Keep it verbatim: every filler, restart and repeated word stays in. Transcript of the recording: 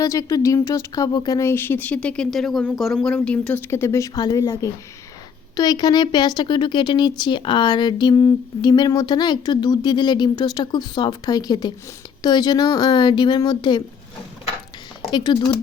যে একটু ডিম টোস্ট খাবো, কেন এই শীত শীতে কিন্তু এরকম গরম গরম ডিম টোস্ট খেতে বেশ ভালোই লাগে। তো এখানে পেঁয়াজটাকে একটু কেটে নিচ্ছি, আর ডিম ডিমের মধ্যে না একটু দুধ দিয়ে দিলে ডিম টোস্টটা খুব সফট হয় খেতে। তো এই জন্য ডিমের মধ্যে একটু দুধ।